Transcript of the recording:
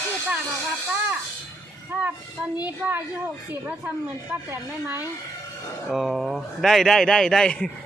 ที่ป้าบอกว่าป้า ถ้าตอนนี้ป้าอายุ60แล้วทำเหมือนป้าแตนได้ไหม อ๋อ ได้ได้ได้ได้